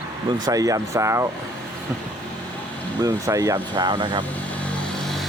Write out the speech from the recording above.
เมืองไซยามเช้า เมืองไซยามเช้านะครับ